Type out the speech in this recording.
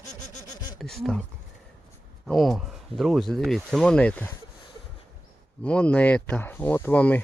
Десь так. О, друзі, дивіться, монета. Монета. От вам і.